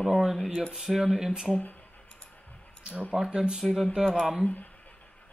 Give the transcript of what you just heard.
Der var en irriterende intro. Jeg vil bare gerne se den der ramme.